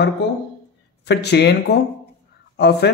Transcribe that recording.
को, फिर चेन को और फिर।